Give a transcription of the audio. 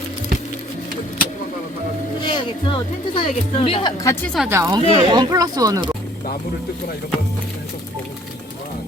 조그만 거 하나 사가지고. 그래야겠어. 텐트 사야겠어. 우리 같이 사자. 1+1으로. 나무를 뜯거나 이런 건 해서 먹을 수 있지만.